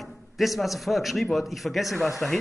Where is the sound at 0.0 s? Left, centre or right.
Centre.